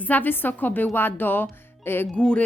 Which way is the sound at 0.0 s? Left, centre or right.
Left.